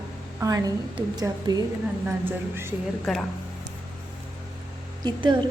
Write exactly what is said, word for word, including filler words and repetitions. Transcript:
आणि तुमच्या प्रियजनांना जरूर शेअर करा. इतर.